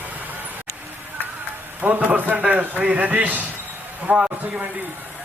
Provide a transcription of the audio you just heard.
Booth president Shri Ratheesh Kumar വേണ്ടി.